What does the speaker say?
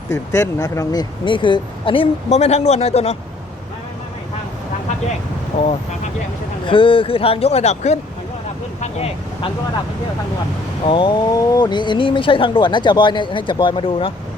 ตื่นเต้นนะพี่น้องนี่คือ อันนี้บ่แม่นทางด่วนนะตัวเนาะ ไม่ไม่ไม่ไม่ทางข้ามแยก อ๋อ ทางข้ามแยกไม่ใช่ทางด่วน คือทางยกระดับขึ้น ทางยกระดับขึ้นข้ามแยกทางยกระดับไม่ใช่ทางด่วน อ๋อนี่อันนี้ไม่ใช่ทางด่วนนะจ่าบอยเนี่ยให้จ่าบอยมาดูเนาะ